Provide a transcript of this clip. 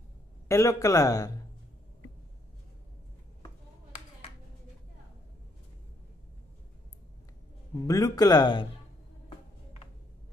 Yellow color, blue color.